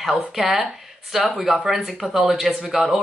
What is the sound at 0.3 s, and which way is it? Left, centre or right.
Speech, centre.